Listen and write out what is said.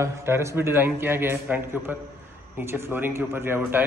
Terrace भी design किया गया है फ्रंट के ऊपर, नीचे फ्लोरिंग के ऊपर जो है वो टाइल।